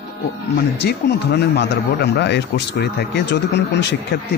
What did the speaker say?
মানে যে কোনো ধরনের মাদারবোর্ড আমরা এর কোর্স করে থাকি। যদি কোনো কোনো শিক্ষার্থী